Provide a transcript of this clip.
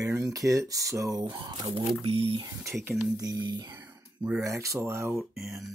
Bearing kit, so I will be taking the rear axle out and